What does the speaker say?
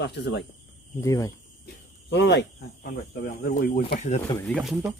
আসতেছে ভাই। জি ভাই। চলুন ভাই। হ্যাঁ ভাই, তবে আমাদের ওই পাশে যেতে হবে, এদিকে আসুন তো।